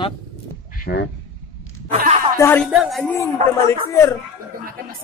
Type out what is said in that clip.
Teu haridang anjing, teu malikir.